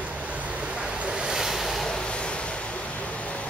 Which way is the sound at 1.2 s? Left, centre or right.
Centre.